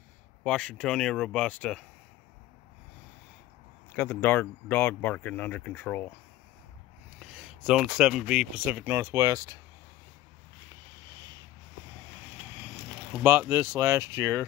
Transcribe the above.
Washingtonia robusta. Got the dog barking under control. Zone 7B, Pacific Northwest. Bought this last year.